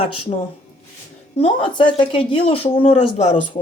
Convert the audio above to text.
Ну, а це таке діло, що воно раз-два розходиться.